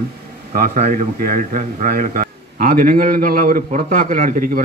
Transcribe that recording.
ഗാസായിലുമൊക്കെ ആയിട്ട് ഇസ്രായേൽക്കാർ ആ ദിനങ്ങളിൽ നിന്നുള്ള ഒരു പുറത്താക്കലാണ് ശരിക്കും.